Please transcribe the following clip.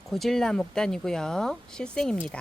고질라 목단이고요. 실생입니다.